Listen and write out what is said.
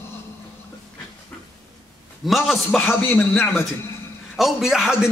ما أصبح بي من نعمة أو بأحد.